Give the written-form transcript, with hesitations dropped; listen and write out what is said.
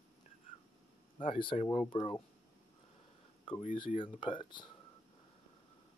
Now he's saying, well, bro, go easy on the pets.